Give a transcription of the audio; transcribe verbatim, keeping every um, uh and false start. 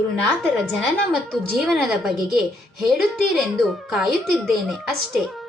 ಗುರುನಾಥರ ಜನನ ಮತ್ತು ಜೀವನದ ಬಗೆಗೆ ಹೇಳುತ್ತೀರೆಂದು ಕಾಯುತ್ತಿದ್ದೇನೆ ಅಷ್ಟೇ.